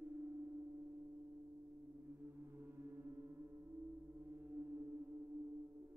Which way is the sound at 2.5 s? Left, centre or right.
Right.